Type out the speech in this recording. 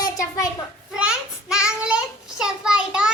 Chef ஆயிட்டோம். Friends, நாங்களே chef ஆயிட்டோம்.